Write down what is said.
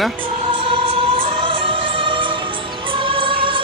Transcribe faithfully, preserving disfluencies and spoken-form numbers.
ना।